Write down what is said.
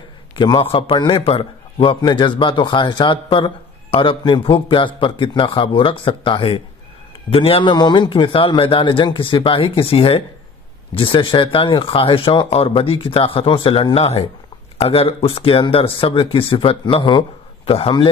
कि मौका पड़ने पर वह अपने जज्बात और ख्वाहिशात पर और अपनी भूख प्यास पर कितना काबू रख सकता है। दुनिया में मोमिन की मिसाल मैदान जंग के सिपाही की सी है, जिसे शैतानी ख्वाहिशों और बदी की ताकतों से लड़ना है। अगर उसके अंदर सब्र की सिफत न हो तो हमले।